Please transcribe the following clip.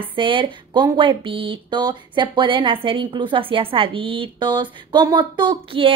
Hacer con huevito, se pueden hacer incluso así asaditos, como tú quieras.